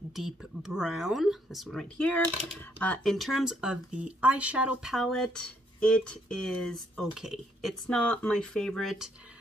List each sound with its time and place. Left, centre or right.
0.1 s speech: centre